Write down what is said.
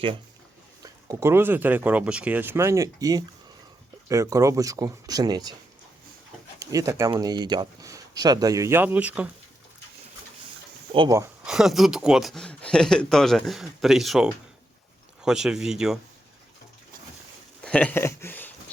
Кукурузи, три коробочки ячменю і коробочку пшениці. І таке вони їдять. Ще даю яблучко. Оба, тут кот теж прийшов. Хоче в відео.